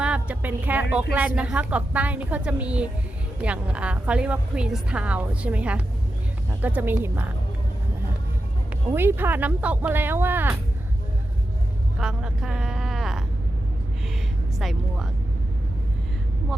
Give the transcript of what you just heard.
ว่าจะเป็นแค่โอ๊กแลนด์นะคะเกาะใต้นี่เขาจะมีอย่างเขาเรียกว่าควีนส์ทาวน์ใช่ไหมคะ ก็จะมีหิมะ นะคะ อุ้ยผ่านน้ำตกมาแล้วอะ กลางแล้วค่ะ ใส่หมวก หมวก